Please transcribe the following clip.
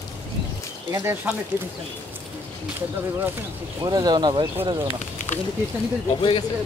এখান থেকে সামনে টিফিন পড়ে যাও না ভাই, পড়ে যাও না। এখান থেকে টিপসটা নিতে হয়ে গেছে।